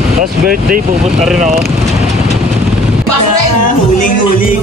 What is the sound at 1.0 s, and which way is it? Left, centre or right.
Speech, centre.